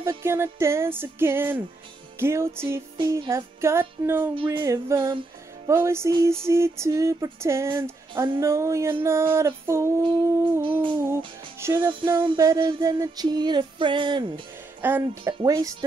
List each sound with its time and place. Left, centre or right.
0.0 s music: centre
14.8 s music: centre